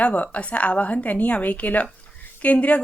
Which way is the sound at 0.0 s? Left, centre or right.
Left.